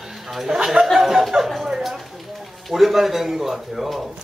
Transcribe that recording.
아, 이렇게 오랜만에 뵙는 것 같아요.